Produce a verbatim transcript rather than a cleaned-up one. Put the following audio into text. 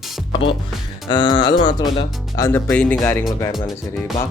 അപ്പോൾ അത് മാത്രമല്ല, അതിന്റെ പെയിൻറ്റും കാര്യങ്ങളൊക്കെ ആയിരുന്നാലും ശരി, ബാക്കി.